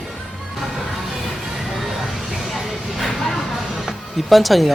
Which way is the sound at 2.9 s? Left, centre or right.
Centre.